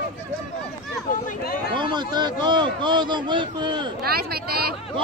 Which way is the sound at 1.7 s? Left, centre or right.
Centre.